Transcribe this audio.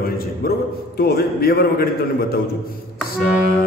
છે, બરોબર? તો હવે બે વાર વગાડીને તમને બતાવું છું. સા.